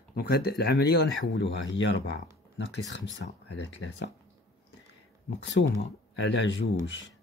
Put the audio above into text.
Donc هاد العملية غنحولوها، هي 4 ناقص 5 على 3 مقسومة على 2.